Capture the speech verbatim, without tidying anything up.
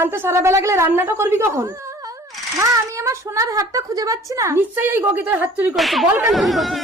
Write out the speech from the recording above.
আনতে সারা বেলা গেলে রান্নাটা করবি কখন? মা, আমি আমার সোনার হারটা খুঁজে পাচ্ছি না। নিশ্চয়ই এই গগি তোর হাত চুরি করছে। বল কেন চুরি করছিস?